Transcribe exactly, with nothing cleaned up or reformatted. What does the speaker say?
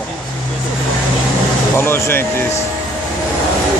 Falou, gente.